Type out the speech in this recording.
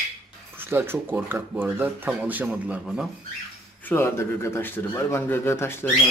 Kuşlar çok korkak bu arada. Tam alışamadılar bana. Şuralarda gaga taşları var. Ben gaga taşlarını